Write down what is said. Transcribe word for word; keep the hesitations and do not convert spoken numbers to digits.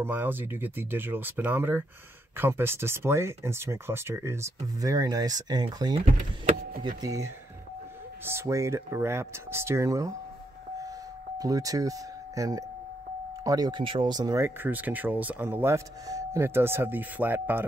Miles. You do get the digital speedometer, compass display, instrument cluster is very nice and clean. You get the suede wrapped steering wheel, Bluetooth and audio controls on the right, cruise controls on the left, and it does have the flat bottom.